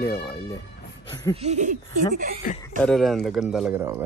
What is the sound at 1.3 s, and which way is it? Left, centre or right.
Speech, right.